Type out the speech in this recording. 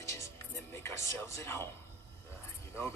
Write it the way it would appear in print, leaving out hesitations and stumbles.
And then make ourselves at home. You know.